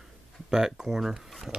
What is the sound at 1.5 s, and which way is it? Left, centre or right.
Speech, right.